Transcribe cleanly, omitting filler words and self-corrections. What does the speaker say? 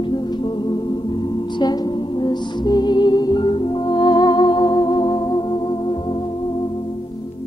Beautiful Tennessee.